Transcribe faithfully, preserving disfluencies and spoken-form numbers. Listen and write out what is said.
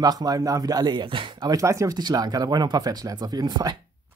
Mach meinem Namen wieder alle Ehre. Aber ich weiß nicht, ob ich dich schlagen kann. Da brauche ich noch ein paar Fetchlands auf jeden Fall.